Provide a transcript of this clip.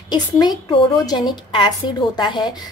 इसमें chlorogenic acid होता है।